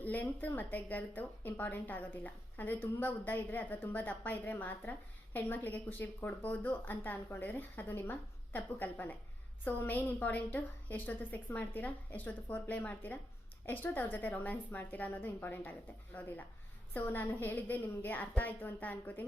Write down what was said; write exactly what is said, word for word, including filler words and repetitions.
Length ಮತ್ತು ಗರ್ತು important ಆಗೋದಿಲ್ಲ. ಅಂದರೆ ತುಂಬ ಉದ್ದ ಇದ್ದರೆ ಅಥವಾ ತುಂಬ ದಪ್ಪ ಇದ್ದರೆ ಮಾತ್ರ ಹೆಣ್ಮಕ್ಳಿಗೆ ಖುಷಿ ಕೊಡ್ಬೋದು ಅಂತ ಅಂದ್ಕೊಂಡಿದ್ರೆ ಅದು ನಿಮ್ಮ ತಪ್ಪು ಕಲ್ಪನೆ. So main important ಎಷ್ಟೊತ್ತು ಸೆಕ್ಸ್ ಮಾಡ್ತೀರಾ, ಎಷ್ಟೊತ್ತು ಫೋರ್ ಪ್ಲೇ ಮಾಡ್ತೀರಾ, ಎಷ್ಟೊತ್ತು ಅವ್ರ ಜೊತೆ ರೊಮ್ಯಾನ್ಸ್ ಮಾಡ್ತೀರಾ ಅನ್ನೋದು ಇಂಪಾರ್ಟೆಂಟ್ ಆಗುತ್ತೆ. ಕೊಡೋದಿಲ್ಲ. ಸೊ ನಾನು ಹೇಳಿದ್ದೆ ನಿಮಗೆ ಅರ್ಥ ಆಯಿತು ಅಂತ ಅನ್ಕೋತೀನಿ.